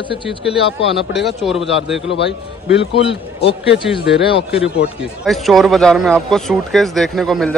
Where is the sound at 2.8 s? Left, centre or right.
Left.